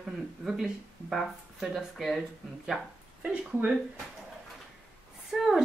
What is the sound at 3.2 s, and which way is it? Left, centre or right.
Speech, right.